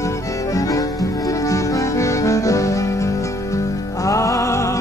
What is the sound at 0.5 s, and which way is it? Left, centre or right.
Music, left.